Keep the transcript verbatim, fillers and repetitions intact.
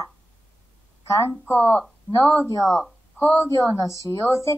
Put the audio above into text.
観光、農業、工業の主要セ